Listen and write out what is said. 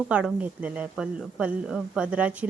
काढून घेतलेला आहे. पदराची.